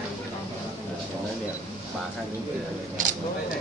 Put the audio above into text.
เห็นไหมเนี่ยบ่าข้างนี้ติดเลยเนี่ย